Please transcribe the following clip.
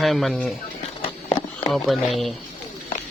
ให้มัน เข้าไปใน